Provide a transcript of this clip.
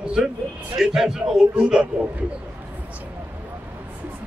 Yetersiz olduğu da doğrudur.